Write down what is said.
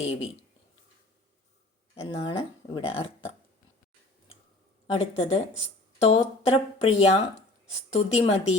ദേവി എന്നാണ് ഇവിടെ അർത്ഥം. അടുത്തത് സ്തോത്രപ്രിയ സ്തുതിമതി.